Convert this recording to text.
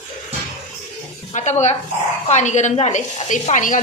आता बघा, पाणी गरम झालंय. आता हे पाणी घालून.